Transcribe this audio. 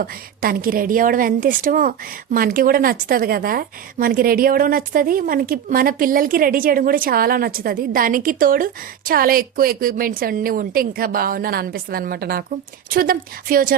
తనకి రెడీ అవ్వడం ఎంత ఇష్టమో మనకి కూడా నచ్చుతుంది కదా. మనకి రెడీ అవ్వడం నచ్చుతుంది, మనకి మన పిల్లలకి రెడీ చేయడం కూడా చాలా నచ్చుతుంది. దానికి తోడు చాలా ఎక్కువ ఎక్విప్మెంట్స్ అన్నీ ఉంటే ఇంకా బాగుందని అనిపిస్తుంది అనమాట నాకు. చూద్దాం ఫ్యూచర్.